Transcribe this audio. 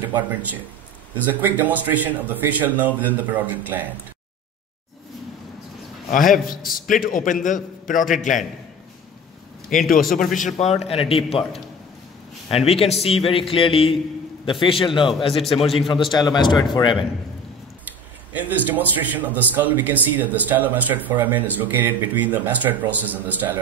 Department Chair. This is a quick demonstration of the facial nerve within the parotid gland. I have split open the parotid gland into a superficial part and a deep part. And we can see very clearly the facial nerve as it's emerging from the stylomastoid foramen. In this demonstration of the skull, we can see that the stylomastoid foramen is located between the mastoid process and the styloid.